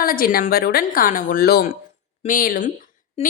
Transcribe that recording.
நம்பருடன் காண உள்ளோம். மேலும்.